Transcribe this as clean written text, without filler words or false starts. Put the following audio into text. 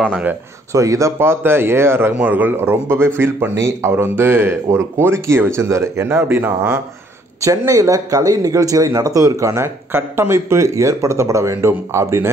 ஆனாங்க. ஸோ இதை பார்த்த ஏஆர் ரஹ்மான் அவர்கள் ரொம்பவே ஃபீல் பண்ணி அவர் வந்து ஒரு கோரிக்கையை வச்சிருந்தார். என்ன அப்படின்னா, சென்னையில் கலை நிகழ்ச்சிகளை நடத்துவதற்கான கட்டமைப்பு ஏற்படுத்தப்பட வேண்டும் அப்படின்னு.